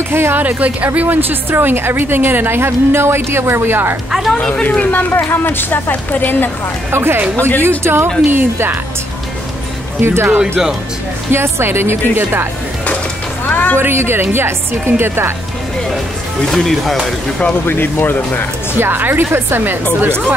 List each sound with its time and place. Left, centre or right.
0.1 s a woman's voice: right
4.1 s speech: centre
4.4 s speech: centre
4.6 s speech: left
5.1 s speech: left
6.9 s a woman's voice: right
7.3 s speech: left
7.8 s a woman's voice: right
10.0 s a woman's voice: right
13.5 s music: left
13.7 s a woman's voice: right
16.4 s speech: centre
17.6 s speech: left
18.8 s a woman's voice: right